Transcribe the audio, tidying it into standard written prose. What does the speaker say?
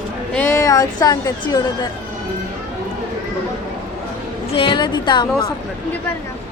ஏ அதுதான் கட்சியோடது ஜெயலலிதா அம்மா. இங்க பாருங்க.